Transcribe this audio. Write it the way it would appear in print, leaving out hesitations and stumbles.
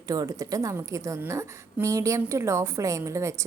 ഇട്ട് കൊടുത്തിട്ട് നമുക്കിതൊന്ന് medium to law ഫ്ലെയിമിൽ വെച്ച്.